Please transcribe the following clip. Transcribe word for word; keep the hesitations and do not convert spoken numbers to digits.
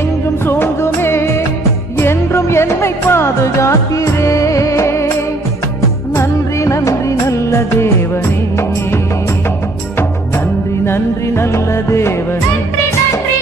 எங்கும் சூழ்ந்துமே என்றும் என்னை பாதுகாக்கிறே. நன்றி நன்றி நல்ல தேவனே, நன்றி நன்றி நல்ல தேவனே.